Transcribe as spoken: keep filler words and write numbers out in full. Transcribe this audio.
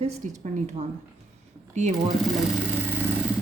Stitch பண்ணிட்டு வாங்க. அப்படியே ஓரத்தில் வச்சு.